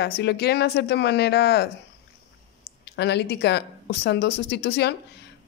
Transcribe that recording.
Si lo quieren hacer de manera analítica usando sustitución,